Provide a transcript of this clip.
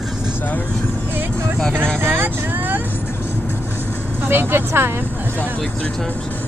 6 hours? In North 5.5 hours? Made good time. Stopped like 3 times.